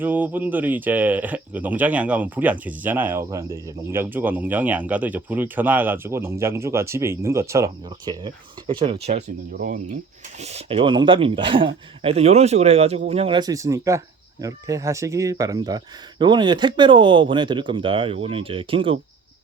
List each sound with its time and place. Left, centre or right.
0.0 s speech: centre; by 10.0 s right
10.4 s speech: right